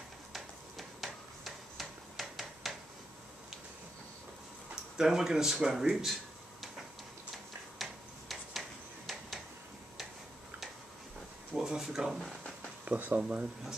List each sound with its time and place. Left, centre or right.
0.3 s tick-tock: centre
4.9 s speech: centre
7.8 s tick-tock: centre
11.5 s speech: centre
12.8 s speech: right